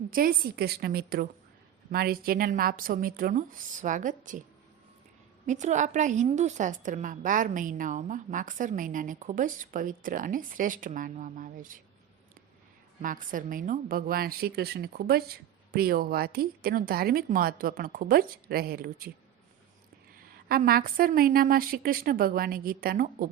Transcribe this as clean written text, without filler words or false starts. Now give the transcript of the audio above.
જય શ્રી કૃષ્ણ મિત્રો, મારી ચેનલમાં આપ સૌ મિત્રોનું સ્વાગત છે. મિત્રો, આપણા હિન્દુ શાસ્ત્રમાં 12 મહિનાઓમાં માગસર મહિનાને ખૂબ જ પવિત્ર અને શ્રેષ્ઠ માનવામાં આવે છે. માગસર મહિનો ભગવાન શ્રી કૃષ્ણને ખૂબ જ પ્રિય હોવાથી તેનું ધાર્મિક મહત્ત્વ પણ ખૂબ જ રહેલું છે. આ માગસર મહિનામાં શ્રી કૃષ્ણ ભગવાને ગીતાનો